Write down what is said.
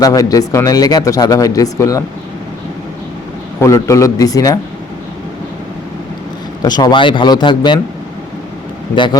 Fried rice করানোর লেগে তো সাদা ফ্রাইড রাইস করলাম, হলুদ টলুদ দিছি না। তো সবাই ভালো থাকবেন, দেখা।